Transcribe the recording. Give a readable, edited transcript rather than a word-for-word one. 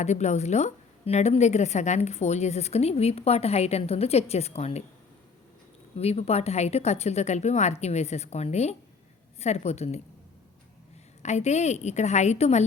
అది బ్లౌజ్లో నడుం దగ్గర సగానికి ఫోల్డ్ చేసేసుకుని వీపు పాటు హైట్ ఎంత ఉందో చెక్ చేసుకోండి. వీపు పాటు హైట్ ఖర్చులతో కలిపి మార్కింగ్ వేసేసుకోండి, సరిపోతుంది. అయితే ఇక్కడ హైట్ మళ్ళీ